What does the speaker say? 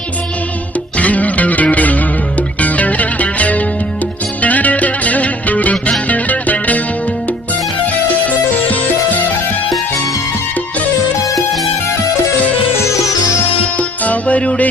അവരുടെ.